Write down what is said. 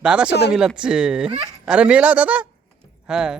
দাদার সাথে মিলাচ্ছে। আরে মেলাও দাদা। হ্যাঁ।